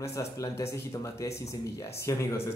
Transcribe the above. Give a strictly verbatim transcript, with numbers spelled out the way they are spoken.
Nuestras plantas de jitomate sin semillas. Sí, amigos, es